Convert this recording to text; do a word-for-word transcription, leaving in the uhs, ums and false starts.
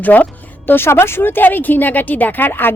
Drop. তো সবার শুরুতে আমি ঘৃণাঘাটি দেখার আগে।